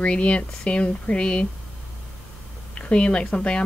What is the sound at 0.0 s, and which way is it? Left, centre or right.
A woman's voice, left.